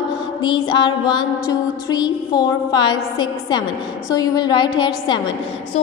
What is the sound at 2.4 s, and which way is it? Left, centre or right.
A woman's voice, centre.